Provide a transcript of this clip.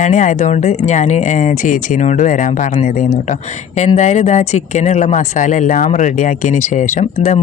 ആയതുകൊണ്ട് ഞാൻ ചേച്ചീനോട് വരാൻ പറഞ്ഞതേന്നു കേട്ടോ. എന്തായാലും ഇതാ ചിക്കനുള്ള മസാല എല്ലാം റെഡിയാക്കിയതിന് ശേഷം ദം.